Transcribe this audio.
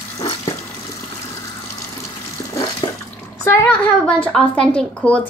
So I don't have a bunch of authentic cool